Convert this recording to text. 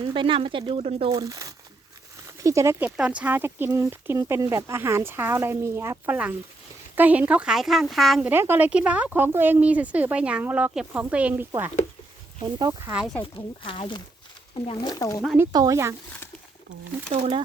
ไปหน้ามันจะดูโดนๆพี่จะได้เก็บตอนเช้าจะกินกินเป็นแบบอาหารเช้าอะไรมีอ่ะฝรั่ง ก็เห็นเขาขายข้างทางอยู่เนี่ยก็เลยคิดว่าเอ้าของตัวเองมีซื่อๆไปอย่างรอเก็บของตัวเองดีกว่า เห็นเขาขายใส่ถุงขายอยู่ มันยังไม่โตเนาะอันนี้โตยัง ไม่โตแล้ว